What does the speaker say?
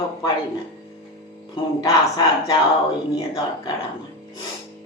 পারি না। ফোনটা আসা যাওয়া ওই নিয়ে দরকার আমার।